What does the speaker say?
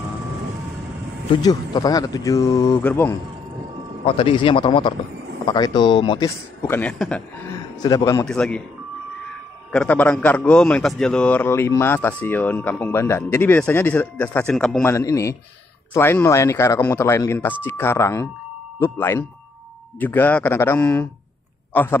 7, totalnya ada 7 gerbong. Oh, tadi isinya motor-motor tuh. Apakah itu motis? Bukan ya. Sudah bukan motis lagi. Kereta barang kargo melintas jalur 5 stasiun Kampung Bandan. Jadi biasanya di stasiun Kampung Bandan ini, selain melayani KRL Commuter Line lintas Cikarang Loop Line, juga kadang-kadang, oh,